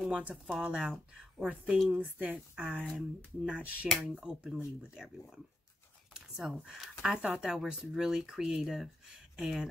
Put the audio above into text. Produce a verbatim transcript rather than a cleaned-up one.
Want to fall out or things that I'm not sharing openly with everyone. So I thought that was really creative, and